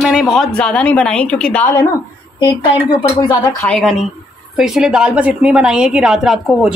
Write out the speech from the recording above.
मैंने बहुत ज़्यादा नहीं बनाई क्योंकि दाल है ना, एक टाइम के ऊपर कोई ज़्यादा खाएगा नहीं, तो इसलिए दाल बस इतनी बनाई है कि रात रात को हो जाए।